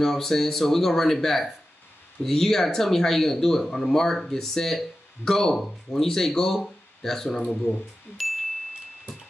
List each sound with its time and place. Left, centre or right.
0.0 s speech: centre
7.4 s speech: left